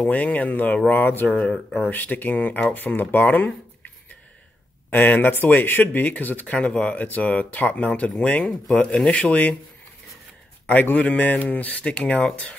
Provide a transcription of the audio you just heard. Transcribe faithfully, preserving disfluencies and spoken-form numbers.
Wing and the rods are, are sticking out from the bottom. And that's the way it should be, because it's kind of a, it's a top-mounted wing. But initially, I glued them in sticking out.